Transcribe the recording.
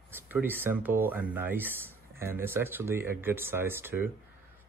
It's pretty simple and nice, and it's actually a good size too.